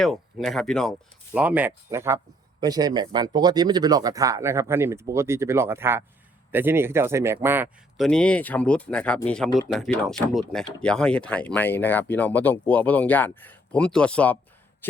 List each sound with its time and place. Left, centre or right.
0.0 s speech: centre